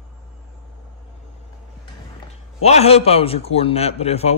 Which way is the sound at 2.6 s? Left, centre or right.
Centre.